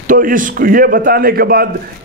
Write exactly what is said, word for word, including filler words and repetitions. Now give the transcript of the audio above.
तो इस ये बताने के बाद।